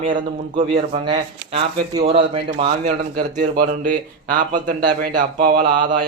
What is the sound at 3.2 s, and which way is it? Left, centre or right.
A man's voice, right.